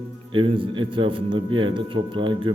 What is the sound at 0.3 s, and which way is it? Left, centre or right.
Speech, right.